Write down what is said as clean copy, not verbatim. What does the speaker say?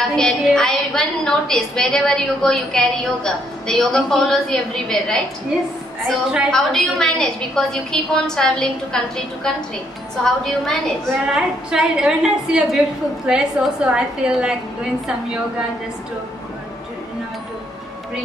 And I even noticed wherever you go, you carry yoga. The yoga follows you everywhere, right? Yes. So how do you manage? Because you keep on traveling to country to country. So how do you manage? Well, I try, when I see a beautiful place also, I feel like doing some yoga just to.